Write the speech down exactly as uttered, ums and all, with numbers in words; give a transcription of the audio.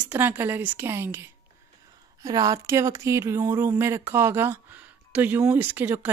इस तरह कलर इसके आएंगे। रात के वक्त ही यूँ रूम में रखा होगा तो यूँ इसके जो।